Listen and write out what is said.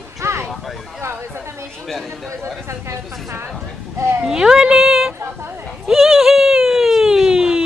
Ai, igual, exatamente um dia depois do aniversário que ano passado. Yuli! Ih!